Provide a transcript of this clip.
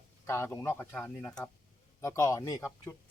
กลางตรงนอกกระชานนี่นะครับ แล้วก็นี่ครับชุด